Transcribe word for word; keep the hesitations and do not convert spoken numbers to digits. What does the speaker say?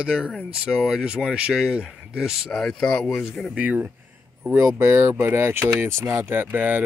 And so I just want to show you this. I thought was going to be a real bear, but actually it's not that bad.